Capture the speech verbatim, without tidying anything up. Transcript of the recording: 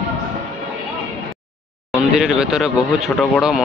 মন্দিরের ভেতরে বহু ছোট বড়।